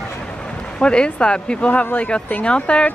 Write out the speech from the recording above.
What is that? People have a thing out there?